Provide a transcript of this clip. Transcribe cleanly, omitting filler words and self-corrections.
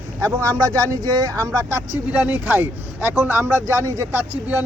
এবং আমরা জানি যে আমরা কাচ্চি বিরিয়ানি খাই। এখন আমরা জানি যে কাচ্চি বিরিয়ানি।